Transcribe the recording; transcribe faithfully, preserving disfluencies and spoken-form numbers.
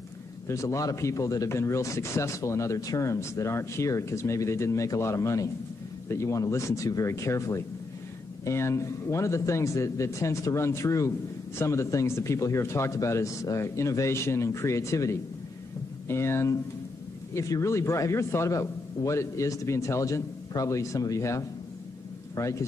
There's a lot of people that have been real successful in other terms that aren't here because maybe they didn't make a lot of money, that you want to listen to very carefully. And one of the things that, that tends to run through some of the things that people here have talked about is uh, innovation and creativity. And if you're really bright, have you ever thought about what it is to be intelligent? Probably some of you have, right? 'Cause